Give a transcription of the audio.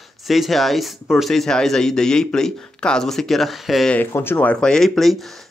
R$ 6 por R$ 6 aí da EA Play, caso você queira continuar com a EA Play.